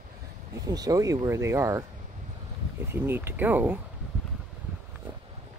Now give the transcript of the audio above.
I can show you where they are if you need to go.